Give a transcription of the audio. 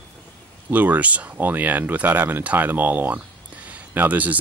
lures on the end without having to tie them all on. Now this is